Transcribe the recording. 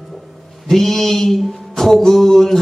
네 포근.